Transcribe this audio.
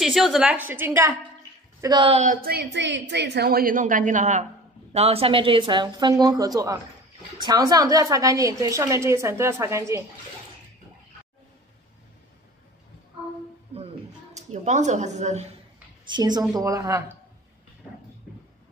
起袖子来，使劲干。这一层我已经弄干净了哈，然后下面这一层分工合作啊，墙上都要擦干净，对，上面这一层都要擦干净。有帮手还是轻松多了哈。